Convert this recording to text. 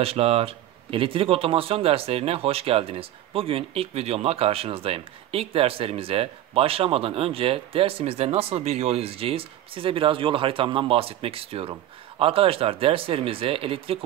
Arkadaşlar, elektrik otomasyon derslerine hoş geldiniz. Bugün ilk videomla karşınızdayım. İlk derslerimize başlamadan önce dersimizde nasıl bir yol izleyeceğiz, size biraz yol haritamdan bahsetmek istiyorum. Arkadaşlar, derslerimize elektrik